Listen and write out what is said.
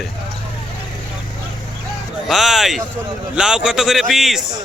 ভাই লাউ কত করে পিস?